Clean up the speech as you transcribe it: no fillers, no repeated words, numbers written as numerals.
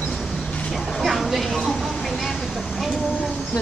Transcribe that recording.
อย่างตัวเอง ไปแนบกระจก